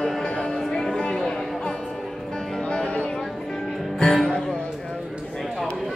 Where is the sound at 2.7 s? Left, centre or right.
Left.